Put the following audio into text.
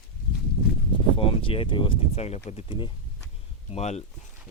Form जे आहेत व्यवस्थित चांगल्या पद्धतीने माल.